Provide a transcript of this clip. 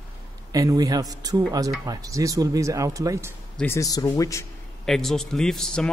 And we have two other pipes. This will be the outlet. This is through which exhaust leaves the